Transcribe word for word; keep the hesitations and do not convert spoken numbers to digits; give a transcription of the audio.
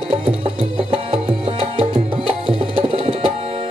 (no speech)